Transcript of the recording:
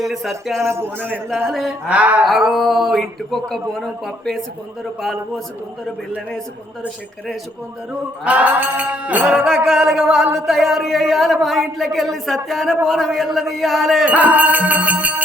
సత్యాన బోనం వెళ్ళాలి. అగో ఇంటికొక్క బోనం పప్పేసి కొందరు, పాలు పోసి కొందరు, బెల్లం వేసి కొందరు, చక్కెరేసి కొందరు, ఎవరి రకాలుగా వాళ్ళు తయారు చేయాలి. మా ఇంట్లోకి వెళ్ళి సత్యాన బోనం వెళ్ళదీయాలి.